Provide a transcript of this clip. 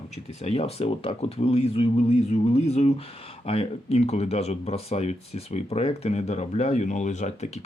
Навчитися. А я все отак от вилизую, вилизую, вилизую. А інколи навіть от бросаю ці свої проекти, не доробляю, але лежать такі.